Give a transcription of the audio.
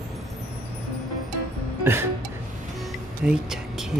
아이 착해.